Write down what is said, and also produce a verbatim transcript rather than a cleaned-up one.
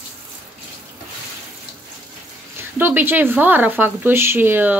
De obicei vara fac duș.